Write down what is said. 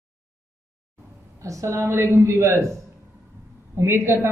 अस्सलाम वालेकुम व्यूअर्स, उम्मीद करता।